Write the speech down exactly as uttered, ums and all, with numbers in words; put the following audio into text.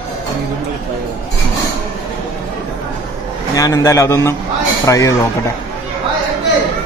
ഞാൻ എന്തായാലും അതൊന്ന് ട്രൈ ചെയ്ത് നോക്കട്ടെ.